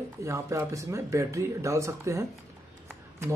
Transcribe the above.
यहाँ पे आप इसमें बैटरी डाल सकते हैं।